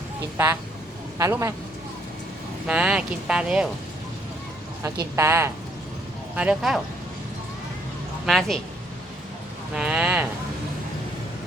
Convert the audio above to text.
กินปลา มาลูกมา มากินปลาเร็ว มากินปลา มาเร็วเข้า มาสิ มา